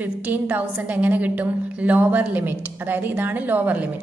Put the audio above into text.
15,000 എങ്ങനെ കിട്ടും? Lower limit, അതായത് ഇതാണ് ലോവർ ലിമിറ്റ്.